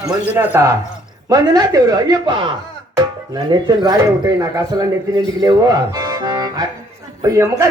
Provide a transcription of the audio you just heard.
మంజునాథ, మంజునాథ్ ఎవరు? అయ్యప్ప. నా నెత్తిన రాయి ఒకటి, నాకు అసలు నెత్తిన ఎందుకు లేవు? ఎమ్మక.